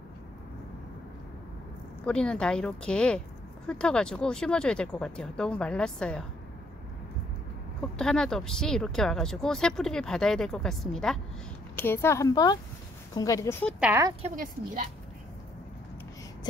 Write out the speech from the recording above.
뿌리는 다 이렇게 훑어가지고 심어줘야 될 것 같아요. 너무 말랐어요. 흙도 하나도 없이 이렇게 와가지고 새 뿌리를 받아야 될 것 같습니다. 이렇게 해서 한번 분갈이를 후딱 해보겠습니다.